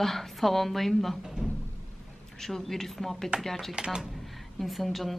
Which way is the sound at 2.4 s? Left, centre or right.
Centre.